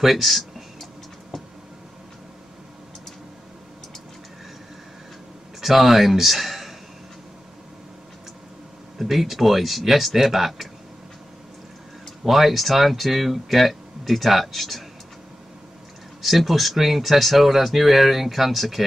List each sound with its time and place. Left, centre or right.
0.0 s a sound: centre
5.6 s speech: centre
9.1 s speech: centre
12.3 s speech: centre
16.2 s speech: centre